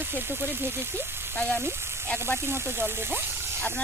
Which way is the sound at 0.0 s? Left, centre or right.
Right.